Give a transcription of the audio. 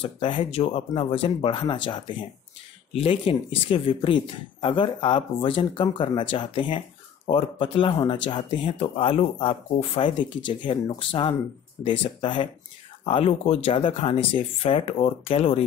सकता है जो अपना वज़न बढ़ाना चाहते हैं। लेकिन इसके विपरीत अगर आप वज़न कम करना चाहते हैं और पतला होना चाहते हैं तो आलू आपको फ़ायदे की जगह नुकसान दे सकता है। आलू को ज़्यादा खाने से फैट और कैलोरी।